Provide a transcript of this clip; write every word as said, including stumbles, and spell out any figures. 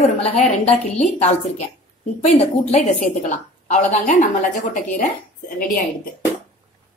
ஒரு மிளகாயை ரெண்டா கிள்ளி தாளிச்சிருக்கேன். இப்ப இந்த கூட்டுல இதை சேர்த்துக்கலாம். அவ்வளவுதாங்க, நம்ம லஜக்கொட்டை கீரை ரெடி ஆயிடுது.